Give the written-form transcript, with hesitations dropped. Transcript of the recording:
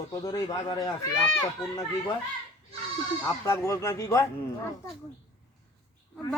তোদের এই বাজারে আছি, আফতাবপুর না কি কয়, আফতাবগঞ্জ না কি কয়?